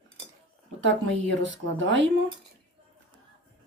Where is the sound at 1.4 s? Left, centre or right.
Right.